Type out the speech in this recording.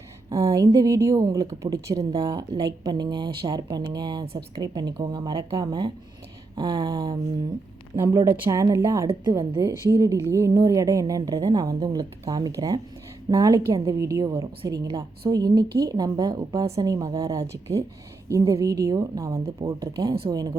இந்த வீடியோ உங்களுக்கு பிடிச்சிருந்தா லைக் பண்ணுங்கள், ஷேர் பண்ணுங்கள், சப்ஸ்கிரைப் பண்ணிக்கோங்க மறக்காமல். நம்மளோட சேனலில் அடுத்து வந்து ஷீரடியிலேயே இன்னொரு இடம் என்னன்றதை நான் வந்து உங்களுக்கு காமிக்கிறேன். நாளைக்கு அந்த வீடியோ வரும், சரிங்களா? ஸோ இன்றைக்கி நம்ம உபாசனை மகாராஜுக்கு இந்த வீடியோ நான் வந்து போட்டிருக்கேன். ஸோ எனக்கு